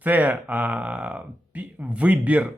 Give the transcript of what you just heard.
Це вибір.